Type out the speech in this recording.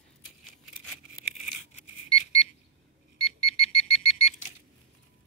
(no speech)